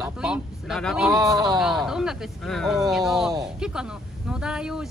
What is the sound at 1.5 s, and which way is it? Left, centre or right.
Speech, centre.